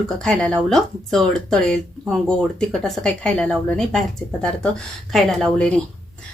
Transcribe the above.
खायला लावलं, जड, तळेल, गोड, तिखट असं काही खायला लावलं नाही, बाहेरचे पदार्थ खायला लावले नाही.